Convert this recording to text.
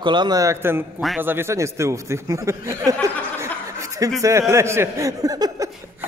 Kolana jak ten kurwa zawieszenie z tyłu w tym CLS-ie.